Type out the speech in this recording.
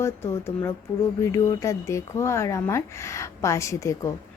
তো তোমরা পুরো ভিডিওটা দেখো আর আমার পাশে থেকো।